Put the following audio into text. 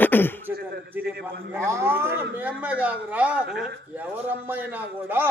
తినే మీ అమ్మాయి కాదురా, ఎవరమ్మైనా కూడా.